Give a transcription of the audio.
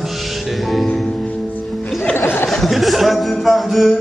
Soit deux par deux.